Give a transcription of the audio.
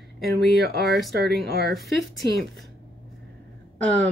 And we are starting our 15th.